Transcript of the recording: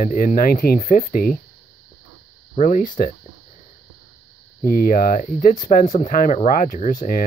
And in 1950, released it. He did spend some time at Rogers.